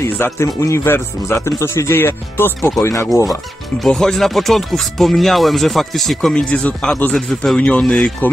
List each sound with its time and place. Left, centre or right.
0.0 s speech: left
3.8 s speech: centre
8.2 s speech: left